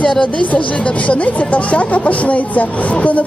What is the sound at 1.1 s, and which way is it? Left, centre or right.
A woman's voice, left.